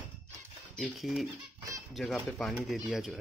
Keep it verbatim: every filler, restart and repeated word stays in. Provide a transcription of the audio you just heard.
एक ही जगह पे पानी दे दिया जो।